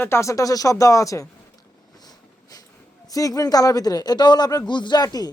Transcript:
Tassel tassel সব দেওয়া আছে, sea green colour ভিতরে। এটা হলো আপনার গুজরাটি।